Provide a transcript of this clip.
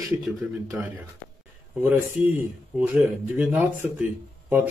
Пишите в комментариях. В России уже 12-й.